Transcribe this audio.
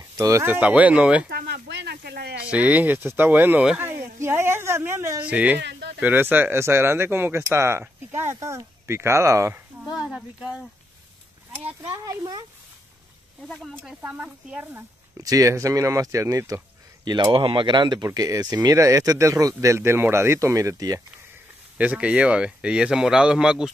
Todo este está bueno, ¿ve? Está más buena que la de allá. Sí, este está bueno, ¿ve? Ay, aquí hay esa también, me Sí, pero esa grande como que está picada todo. Picada, ¿va? Toda está picada. Ahí atrás hay más. Esa como que está más tierna. Sí, ese se mira más tiernito. Y la hoja más grande, porque si mira, este es del moradito, mire, tía. Ese que lleva, ¿ve? Y ese morado es más gustoso.